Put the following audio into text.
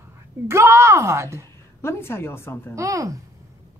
God. Let me tell y'all something.